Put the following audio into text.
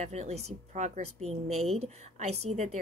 Definitely see progress being made. I see that there